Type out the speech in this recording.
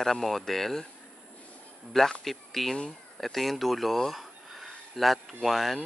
Model. Block 15. Ito yung dulo. Lot 1.